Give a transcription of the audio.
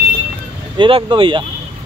ये रख दो भैया।